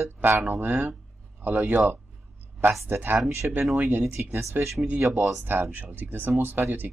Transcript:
برنامه حالا یا بسته تر می‌شه به نوعی، یعنی thickness بهش می‌دی، یا بازتر می‌شه، حالا thickness مثبت یا.